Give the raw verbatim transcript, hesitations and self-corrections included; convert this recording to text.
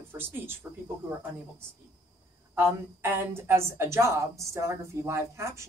For speech, for people who are unable to speak. Um, and as a job, stenography, live captioning.